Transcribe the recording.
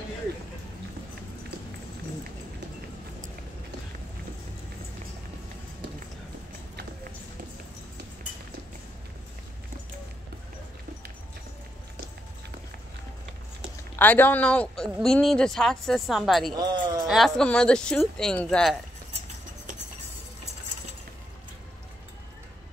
I don't know. We need to talk to somebody. Ask them where the shoe thing's at.